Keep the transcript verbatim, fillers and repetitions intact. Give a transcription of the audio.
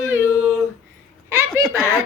You. Happy.